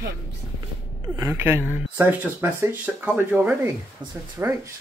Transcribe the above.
Okay then. Soph's just messaged at college already. I said to Rach,